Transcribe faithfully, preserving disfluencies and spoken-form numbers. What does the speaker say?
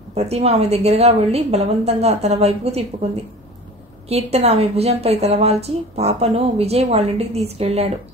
ప్రతిమ ఆమె దగ్గరగా వెళ్ళి బలవంతంగా తన వైపుకు తిప్పుకుంది. కీర్తన ఆమె భుజంపై తలవాల్చి పాపను విజయ్ వాళ్ళింటికి తీసుకెళ్ళాడు.